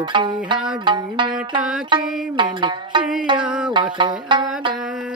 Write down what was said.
き始めた君に幸せあれ。